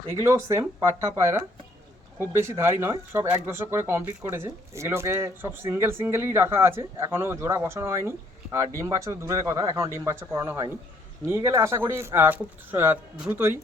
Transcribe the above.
এগুলোও সেম পাঠা পায়রা, খুব বেশি ধাড়ি নয়, সব এক দশক করে কমপ্লিট করেছে। এগুলোকে সব সিঙ্গেল সিঙ্গেলই রাখা আছে, এখনও জোড়া বসানো হয়নি। আর ডিম বাচ্চা তো দূরের কথা, এখনও ডিম বাচ্চা করানো হয়নি। নিয়ে গেলে আশা করি খুব দ্রুতই।